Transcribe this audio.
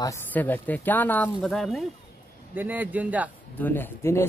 पास से बैठते हैं। क्या नाम बताया आपने? दिनेश जुंजा। दिनेश।